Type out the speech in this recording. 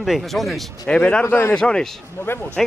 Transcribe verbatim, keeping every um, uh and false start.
Mesones. Everardo de Mesones. Nos vemos.